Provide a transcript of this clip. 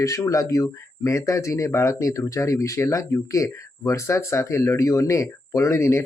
શું લાગ્યું? મહેતાજીને બાળકની ધ્રુજારી વિશે લાગ્યું કે વરસાદ સાથે લડ્યો ને પલળીને.